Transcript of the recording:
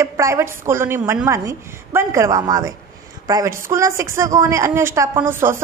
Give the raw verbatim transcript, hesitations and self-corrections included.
Private સ્કૂલોની મનમાની બંધ કરવામાં આવે. પ્રાઇવેટ સ્કૂલના શિક્ષકો અને અન્ય સ્ટાફોનું શોષણ.